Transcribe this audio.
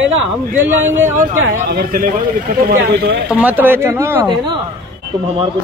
हम जेल जाएंगे और क्या है। अगर चलेगा तो दिक्कत तुम्हारे को तो है। तो मत बेचो ना। तुम हमारे को।